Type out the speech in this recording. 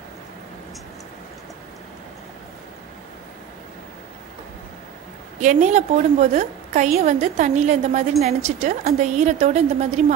எண்ணெயில் போடும்போது கையை வந்து தண்ணியில் இந்த மாதிரி நனைச்சிட்டு அந்த ஈரத்தோடு இந்த மாதிரி.